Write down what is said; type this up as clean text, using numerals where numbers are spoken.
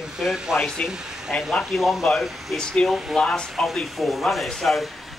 Third placing, and Lucky Lombo is still last of the four runners. So